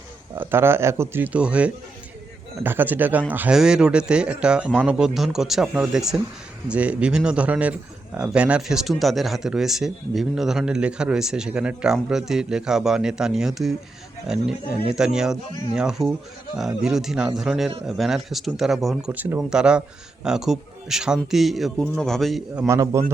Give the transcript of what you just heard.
তারা একত্রিত হয়ে ঢাকা চিটাগাং হাইওয়ে রোডেতে একটা মানববন্ধন করছে। আপনারা দেখছেন যে বিভিন্ন ধরনের ব্যানার ফেস্টুন তাদের হাতে রয়েছে, বিভিন্ন ধরনের লেখা রয়েছে সেখানে, ট্রাম্প বিরোধী লেখা বা নেতানিয়াহু বিরোধী নানা ধরনের ব্যানার ফেস্টুন তারা বহন করছেন এবং তারা খুব শান্তিপূর্ণভাবেই মানববন্ধন।